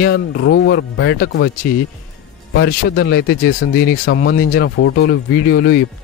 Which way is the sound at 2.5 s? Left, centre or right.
Left.